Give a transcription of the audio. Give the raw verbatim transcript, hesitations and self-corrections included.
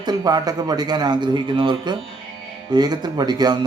പാട്ടൊക്കെ പഠിക്കാൻ ആഗ്രഹിക്കുന്നവർക്ക് വേഗത്തിൽ പഠിക്കാവുന്ന.